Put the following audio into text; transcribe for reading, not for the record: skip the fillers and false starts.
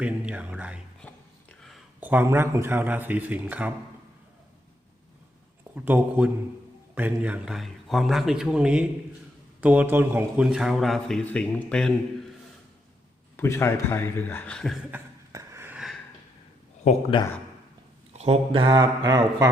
เป็นอย่างไร ความรักของชาวราศีสิงห์ครับ ตัวคุณเป็นอย่างไร ความรักในช่วงนี้ ตัวตนของคุณชาวราศีสิงห์เป็น ผู้ชายพายเรือ หกดาบ หกดาบอ้าวความ